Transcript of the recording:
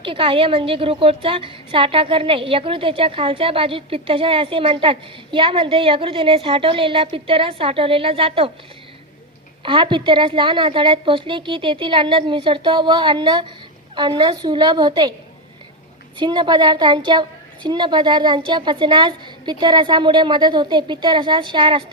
मुख्य कार्य म्हणजे ग्लुकोजचा साठा करणे. यकृताच्या खालच्या बाजूस पित्ताशय असे म्हणतात. यामध्ये यकृताने साठवलेला पित्तरस साठवलेला जातो. हा पित्तरस लहान आतड्यात पोचले की तेथील अन्नात मिसळतो व अन्न सुलभ होते. स्निग्ध पदार्थांच्या पचनास पित्तरसामुळे मदत होते. पित्तरसात क्षार असतात.